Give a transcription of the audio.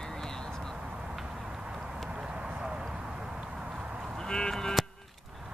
Very end, it's not.